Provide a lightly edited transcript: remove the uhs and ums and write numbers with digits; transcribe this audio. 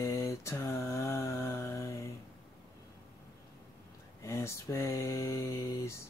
Time and space.